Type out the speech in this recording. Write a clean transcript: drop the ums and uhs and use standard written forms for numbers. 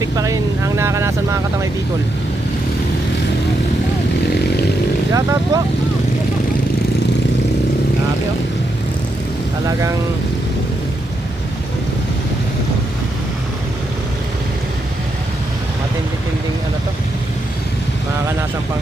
Pa rin ang nakakanasan mga katamay Bicol. Shoutout po. Grabe oh. Talagang matindi-tinding ano to. Mga kanasan pang.